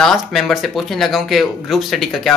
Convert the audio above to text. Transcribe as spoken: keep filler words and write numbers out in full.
Last member से पूछने लगा हूँ कि ग्रुप स्टडी का क्या।